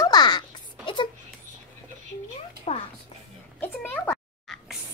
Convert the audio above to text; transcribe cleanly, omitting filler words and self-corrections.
Mailbox. It's a mailbox. It's a mailbox.